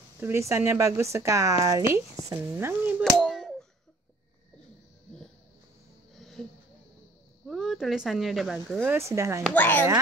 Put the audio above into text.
Tulisannya bagus sekali. Senang Ibu. Tulisannya udah bagus, sudah lancar ya.